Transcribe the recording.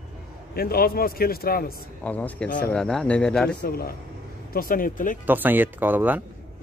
Endi oz-moz kelishtiramiz. Oz-moz kelishsa bo'ladi. Nomerlari? Kelishsa bo'ladi. 97lik. 97 kodi bilan.